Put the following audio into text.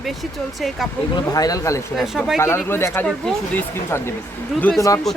বেশি চলছে এই কাপড়গুলো। এগুলো ভাইরাল কালেকশন একদম। কালারগুলো সবাইকে request দেখা দিচ্ছি, করব। শুধু স্ক্রিনশট দিবেন, দ্রুত নক।